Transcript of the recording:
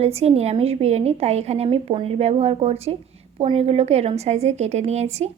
বলেছি নিরামিষ বিরিয়ানি, তাই এখানে আমি পনির ব্যবহার করছি। পনিরগুলোকে এরম সাইজে কেটে নিয়েছি।